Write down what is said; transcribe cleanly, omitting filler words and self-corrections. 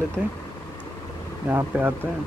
लेते हैं, यहाँ पे आते हैं।